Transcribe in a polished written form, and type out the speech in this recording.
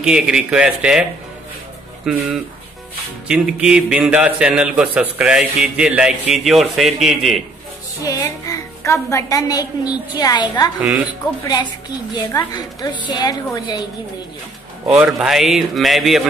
की एक रिक्वेस्ट है, जिंदगी बिंदास चैनल को सब्सक्राइब कीजिए, लाइक कीजिए और शेयर कीजिए। शेयर का बटन एक नीचे आएगा, उसको प्रेस कीजिएगा तो शेयर हो जाएगी वीडियो। और भाई मैं भी अपने।